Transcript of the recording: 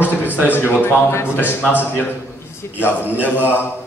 Можете представить себе, вот вам как будто 17 лет, You have never